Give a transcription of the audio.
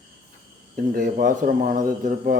இன்றைய பாசுரமானது.